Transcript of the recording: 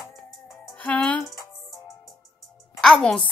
Huh? I won't.